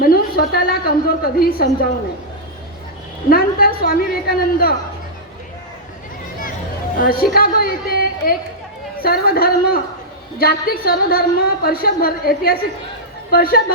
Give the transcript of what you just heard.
म्हणून स्वतःला कमजोर कधीही समजावू नये. नंतर स्वामी विवेकानंद शिकागो येथे एक सर्वधर्म, जागतिक सर्वधर्म परिषद ऐतिहासिक परिषद.